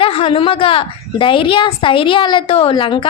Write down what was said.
హనుమగా ధైర్య స్థైర్యాలతో లంకా.